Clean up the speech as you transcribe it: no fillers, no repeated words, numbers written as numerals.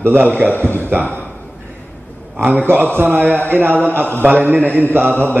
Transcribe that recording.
Dadaalka aad ku jirtaan. Waxaan ka codsanayaa inaadan aqbalinina inta aad hadda.